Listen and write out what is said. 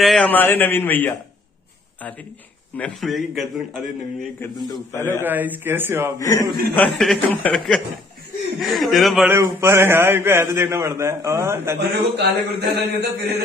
हमारे नवीन भैया। अरे नवीन भैया की गर्दन, अरे नवीन भैया की गर्दन तो ऊपर। हेलो गाइस, कैसे हो आप? अरे मर गए, ये तो बड़े ऊपर है यार, इनको ऐसे देखना पड़ता है। और वो काले कुर्ते वाला नहीं होता फिर।